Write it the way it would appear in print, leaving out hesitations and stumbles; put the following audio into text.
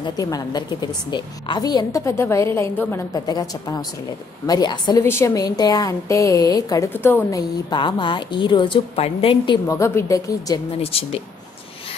సంగతి మనందరికీ తెలిసిందే. అవి ఎంత పెద్ద వైరల్ అయిందో మనం పెద్దగా చెప్పనవసరం లేదు. మరి అసలు విషయం ఏంటయా అంటే, కడుపుతో ఉన్న ఈ భామ ఈరోజు పండంటి మగబిడ్డకి జన్మనిచ్చింది.